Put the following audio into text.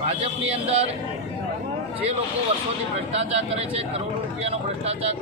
ભાજપની અંદર જે લોકો વર્ષોથી ભ્રષ્ટાચાર કરે છે, કરોડો રૂપિયાનો ભ્રષ્ટાચાર.